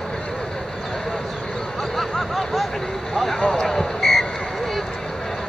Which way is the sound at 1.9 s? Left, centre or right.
Centre.